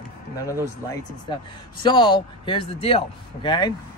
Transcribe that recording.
None of those lights and stuff. So here's the deal, okay?